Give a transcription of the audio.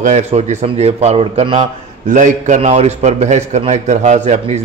बगैर सोचे समझे फॉरवर्ड करना, लाइक करना और इस पर बहस करना एक तरह से अपनी।